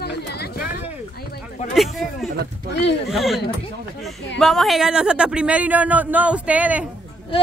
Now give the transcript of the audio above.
Vamos a llegar nosotros primero y no ustedes.